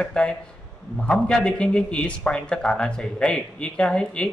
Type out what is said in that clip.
सकता है। हम क्या देखेंगे कि इस पॉइंट तक आना चाहिए, राइट। ये क्या है, एक।